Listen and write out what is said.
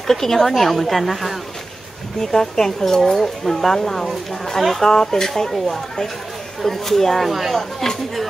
ก็กินกับข้าวเหนียวเหมือนกันนะคะ นี่ก็แกงพะโล้เหมือนบ้านเรานะคะ อันนี้ก็เป็นไส้อั่วไส้กุนเชียง